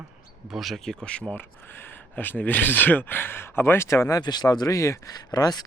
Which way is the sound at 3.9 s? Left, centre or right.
Left.